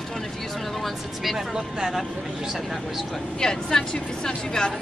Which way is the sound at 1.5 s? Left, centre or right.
Centre.